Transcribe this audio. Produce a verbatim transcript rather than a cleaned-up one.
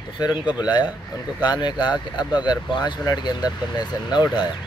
तो फिर उनको बुलाया, उनको कान में कहा कि अब अगर पाँच मिनट के अंदर तुमने इसे न उठाया।